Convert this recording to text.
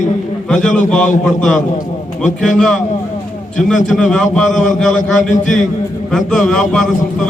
ప్రజలు బాగుపడతారు. ముఖ్యంగా చిన్న చిన్న వ్యాపార వర్గాల కాడి నుంచి పెద్ద వ్యాపార సంస్థల.